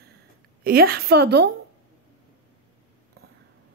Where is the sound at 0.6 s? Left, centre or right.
Right.